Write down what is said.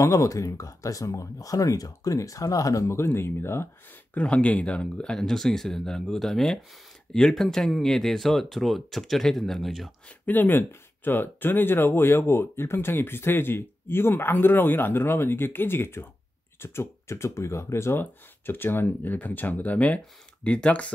도망가면 어떻게 됩니까? 다시 넘어가면 환원이죠. 그런 얘기, 산화하는 뭐 그런 얘기입니다. 그런 환경이라는 거, 안정성이 있어야 된다는 거. 그 다음에 열팽창에 대해서 주로 적절해야 된다는 거죠. 왜냐하면 자, 전해질하고 얘하고 열팽창이 비슷해야지 이건 막 늘어나고 이건 안 늘어나면 이게 깨지겠죠. 접촉 부위가. 그래서 적정한 열팽창. 그 다음에 redox.